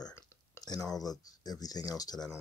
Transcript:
And all of everything else that I don't.